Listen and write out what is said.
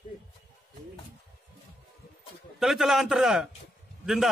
ತಲೆತಲಾಂತರದಿಂದ.